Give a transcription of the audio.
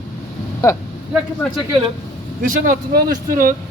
Heh, yakından çekelim. Nişan hattını oluşturun.